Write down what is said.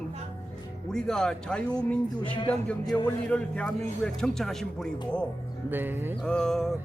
우리가 자유민주 시장 경제 원리를 대한민국에 정착하신 분이고 네.